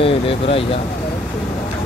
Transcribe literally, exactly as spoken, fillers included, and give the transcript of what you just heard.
ले भराई आ।